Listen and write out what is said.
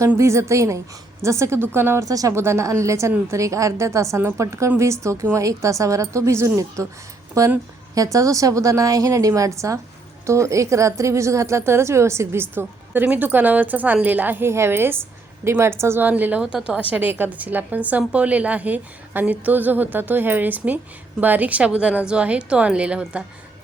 भिजतही नाही. जसं की दुकानावरचा साबुदाणा आणल्याच्या नंतर एक अर्ध्या तासानं पटकन भिजतो किंवा एक तासाभरात तो भिजून निघतो. पण ह्याचा जो साबुदाणा आहे ना डीमार्टचा, तो एक रात्री भिजू घातला तरच व्यवस्थित भिजतो. तर मी दुकानावरचाच आणलेला आहे ह्यावेळेस. डीमार्टचा जो आणलेला होता तो आषाढी एकादशीला पण संपवलेला आहे आणि तो जो होता तो ह्यावेळेस मी बारीक साबुदाणा जो आहे तो आणलेला होता.